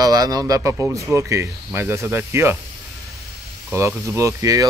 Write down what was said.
Lá não dá pra pôr o desbloqueio, mas essa daqui, ó, coloca o desbloqueio.